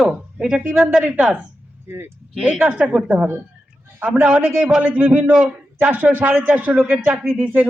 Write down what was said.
এটা কি ইমানদারির কাজ, এই কাজটা করতে হবে। আমরা অনেকেই বলে যে বিভিন্ন 400 450 লোকের চাকরি দিয়েছেন।